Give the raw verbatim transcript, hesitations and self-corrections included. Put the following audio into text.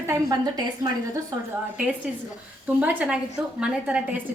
Time ಬಂದು taste ಮಾಡಿರೋದು. So taste is ತುಂಬ ಚೆನ್ನಾಗಿತ್ತು, ಮನೆ ಥರ ಟೇಸ್ಟ್.